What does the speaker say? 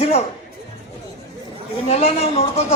ಇದನ್ನೆಲ್ಲ ನಾವು ನೋಡ್ಕೊತ.